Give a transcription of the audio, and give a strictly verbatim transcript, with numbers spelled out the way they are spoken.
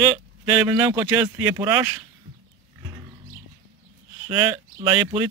Terminăm cu acest iepuraș și la iepurit.